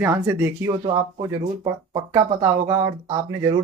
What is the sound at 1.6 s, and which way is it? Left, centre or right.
Speech, right.